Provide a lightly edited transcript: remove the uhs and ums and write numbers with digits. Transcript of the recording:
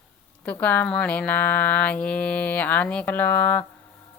तुका म्हणे नाही आणि.